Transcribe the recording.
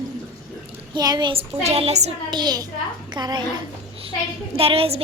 यावेळेस पूजाला सुट्टी आहे करायला. दरवेळेस.